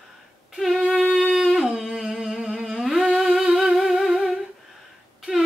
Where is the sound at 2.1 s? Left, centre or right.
Centre.